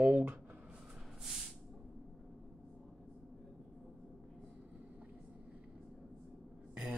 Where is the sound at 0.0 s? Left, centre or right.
Right.